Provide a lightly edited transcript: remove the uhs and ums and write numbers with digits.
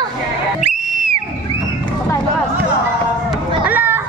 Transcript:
Ala!